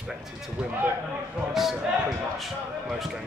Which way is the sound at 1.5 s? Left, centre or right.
Centre.